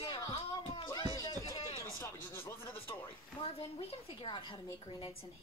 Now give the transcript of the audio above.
I want green eggs and ham. Jeffy, stop it. Just listen to the story. Marvin, we can figure out how to make green eggs and